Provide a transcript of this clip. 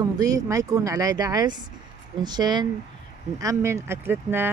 نظيف ما يكون عليه دعس منشان نأمن أكلتنا.